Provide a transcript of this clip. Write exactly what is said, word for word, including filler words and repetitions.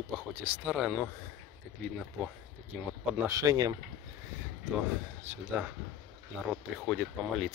Хоть и старая, но, как видно по таким вот подношениям, то сюда народ приходит помолиться.